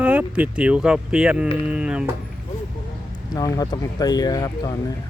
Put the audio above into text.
พี่ติ๋วเขาเปลี่ยน น้องเขาต้องตีครับตอนนี้